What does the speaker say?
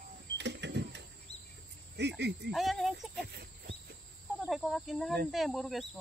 아니야, 그냥 칠게. 쳐도 될 것 같기는 한데 모르겠어.